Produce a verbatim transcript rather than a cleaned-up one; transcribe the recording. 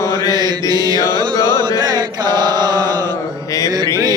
করে দিও গো দেখা। হে।